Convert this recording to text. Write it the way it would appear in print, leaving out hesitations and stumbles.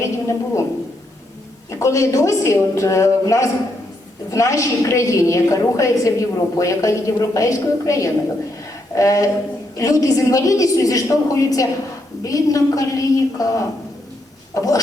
Не було. І коли досі от, в нас в нашій країні, яка рухається в Європу, яка є європейською країною, люди з інвалідністю зіштовхуються: бідна каліка. Або а.